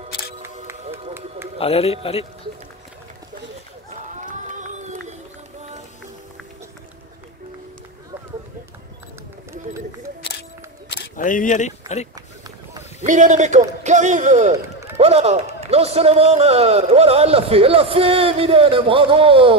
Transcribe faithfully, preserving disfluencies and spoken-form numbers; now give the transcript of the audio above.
Allez, allez, allez. Allez, oui, allez, allez. Mylène Bécon qui arrive. Voilà, non seulement, euh, voilà, elle l'a fait, elle l'a fait, Mylène, bravo.